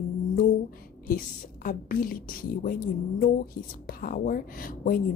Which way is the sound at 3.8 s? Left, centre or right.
Left.